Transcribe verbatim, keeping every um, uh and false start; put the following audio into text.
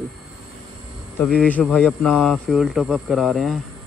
तो अभी विशु भाई अपना fuel top up करा रहे हैं।